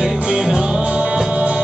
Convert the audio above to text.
Take me home.